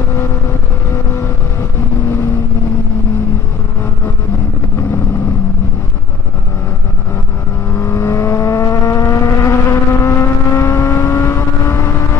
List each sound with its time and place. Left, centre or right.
7.7 s vehicle: left